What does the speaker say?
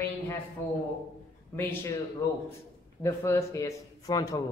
Brain has four major lobes. The first is frontal.